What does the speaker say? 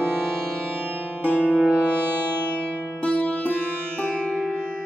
(no speech)